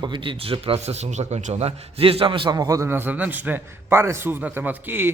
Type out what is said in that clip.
Powiedzieć, że prace są zakończone. Zjeżdżamy samochodem na zewnętrzny. Parę słów na temat kij.